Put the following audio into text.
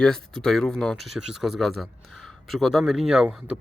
Jest tutaj równo, czy się wszystko zgadza. Przykładamy liniał do